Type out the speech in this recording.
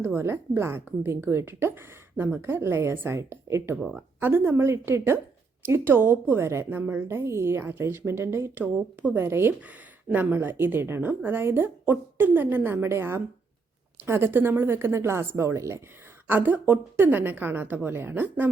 അതുപോലെ ബ്ലാക്കും പിങ്കും ഇട്ടിട്ട് നമുക്ക് ലെയേഴ്സായിട്ട് ഇട്ട് പോകാം. അത് നമ്മൾ ഇട്ടിട്ട് ഈ ടോപ്പ് വരെ, നമ്മളുടെ ഈ അറേഞ്ച്മെൻറ്റിന്റെ ഈ ടോപ്പ് വരെയും നമ്മൾ ഇതിടണം. അതായത് ഒട്ടും തന്നെ നമ്മുടെ ആ അകത്ത് നമ്മൾ വെക്കുന്ന ഗ്ലാസ് ബൗളില്ലേ, അത് ഒട്ടും തന്നെ കാണാത്ത പോലെയാണ്.